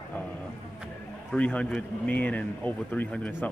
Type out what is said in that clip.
300 men and over 300 and something.